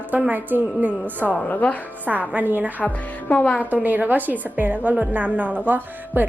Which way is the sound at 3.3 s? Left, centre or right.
Left.